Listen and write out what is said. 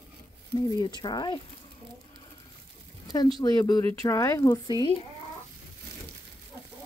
Maybe a try. Potentially a booted try, we'll see.